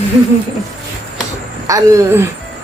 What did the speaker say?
อัน